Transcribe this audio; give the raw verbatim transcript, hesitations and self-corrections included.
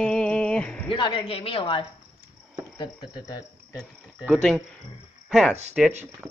You're not gonna get me alive. Da, da, da, da, da, da, da. Good thing. Ha, Stitch.